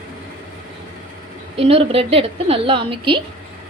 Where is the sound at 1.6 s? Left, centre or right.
Right.